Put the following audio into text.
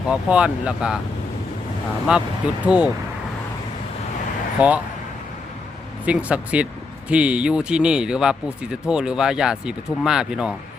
ขอพรแล้วก็ มาจุดธูป ขอ สิ่งศักดิ์สิทธิ์ที่อยู่ที่นี่หรือว่าปู่ศรีสุโธหรือว่าย่าศรีปทุมมาพี่น้อง